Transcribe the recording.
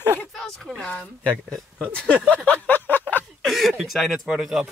Je hebt wel schoenen aan. Ja, wat? Ik zei net voor de grap.